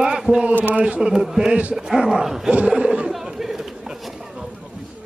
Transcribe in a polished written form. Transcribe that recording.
That qualifies for the best ever.